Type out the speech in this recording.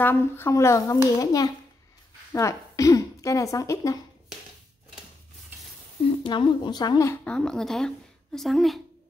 Không lờn không gì hết nha. Rồi cây này xoắn ít nè, nóng cũng xoắn nè, đó mọi người thấy không, nó xoắn nè.